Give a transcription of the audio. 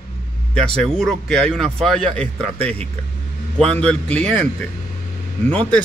Te aseguro que hay una falla estratégica. Cuando el cliente no te